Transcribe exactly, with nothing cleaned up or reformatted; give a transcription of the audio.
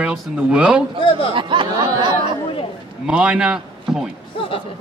Else in the world? Never. Minor points.